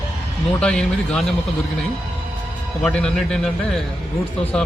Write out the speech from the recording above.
108 గాంజా మొక్కలు దొరికినాయి. వాటిని అన్నిటి ఏంటంటే రూట్స్తో సహా.